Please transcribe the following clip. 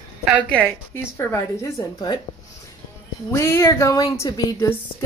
Okay, he's provided his input. We are going to be discussing.